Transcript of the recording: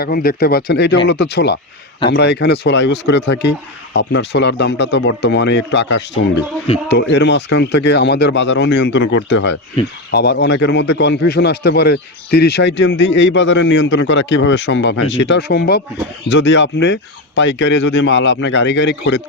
এখন দেখতে পাচ্ছেন এটা মূলত ছোলা। আমরা এখানে ছোলা ইউজ করে থাকি। আপনার ছোলার দামটা তো বর্তমানে একটু আকাশচুম্বী, তো এর মাঝখান থেকে আমাদের বাজারও নিয়ন্ত্রণ করতে হয়। আবার অনেকের মধ্যে কনফিউশন আসতে পারে 30 আইটেম দিয়ে এই বাজারে নিয়ন্ত্রণ করা কিভাবে সম্ভব? হ্যাঁ, সেটাও সম্ভব যদি আপনি পাইকারি যদি মাল আপনি গাড়ি গাড়ি খরিদ।